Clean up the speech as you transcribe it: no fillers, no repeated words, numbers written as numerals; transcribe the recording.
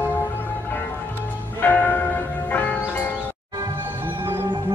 (no speech)